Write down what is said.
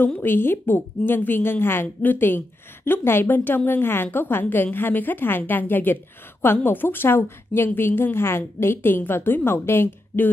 Súng uy hiếp buộc nhân viên ngân hàng đưa tiền. Lúc này bên trong ngân hàng có khoảng gần 20 khách hàng đang giao dịch. Khoảng một phút sau, nhân viên ngân hàng để tiền vào túi màu đen đưa.